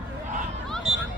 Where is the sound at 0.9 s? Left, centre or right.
Right.